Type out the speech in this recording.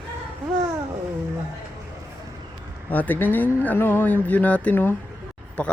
Wow. Ah, tignan niyo yung, ano, yung view natin, oh. Paka